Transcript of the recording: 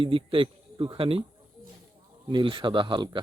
দিকটা একটুখানি নীল সাদা হালকা।